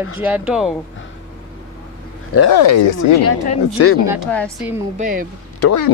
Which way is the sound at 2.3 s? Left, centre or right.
Left.